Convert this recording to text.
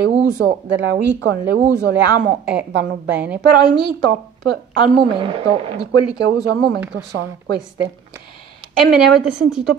Le uso della Weacon, le uso, le amo e vanno bene, però i miei top al momento, di quelli che uso al momento, sono queste. E me ne avete sentito